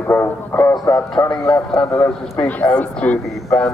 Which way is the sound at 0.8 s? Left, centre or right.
Left.